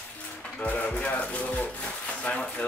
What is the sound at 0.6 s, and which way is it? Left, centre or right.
Music, left.